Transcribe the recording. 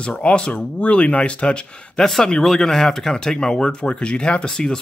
Are also a really nice touch. That's something you're really going to have to kind of take my word for it, because you'd have to see this